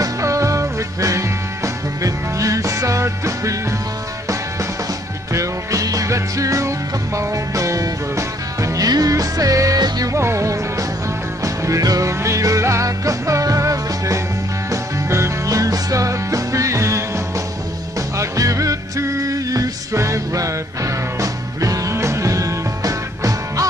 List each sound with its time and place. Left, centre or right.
0.0 s music: right
5.3 s music: right
10.1 s music: right